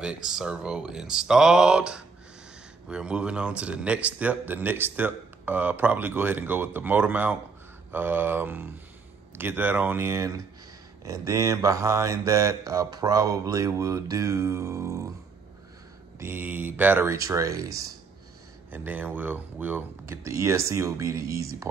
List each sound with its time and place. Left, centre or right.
0.0 s speech: centre
11.1 s mantra: centre
16.2 s speech: centre
18.7 s mantra: centre